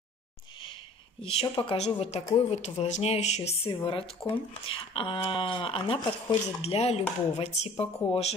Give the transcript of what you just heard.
Еще покажу вот такую вот увлажняющую сыворотку. Она подходит для любого типа кожи.